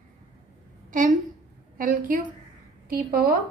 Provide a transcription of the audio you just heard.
M L cube T power.